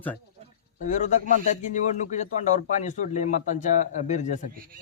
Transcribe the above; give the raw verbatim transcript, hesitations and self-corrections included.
आहे. तर विरोधक म्हणतात की निवडणुकीच्या तोंडावर पाणी सोडले मतांच्या अ, बेरजेसाठी.